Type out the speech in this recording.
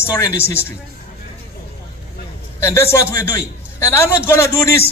Story and this history. And that's what we're doing. And I'm not gonna do this.